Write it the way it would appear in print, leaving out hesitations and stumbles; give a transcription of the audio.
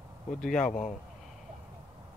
What do y'all want?